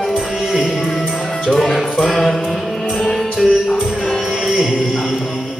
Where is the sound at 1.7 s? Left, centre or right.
Centre.